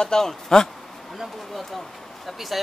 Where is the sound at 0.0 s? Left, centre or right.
Left.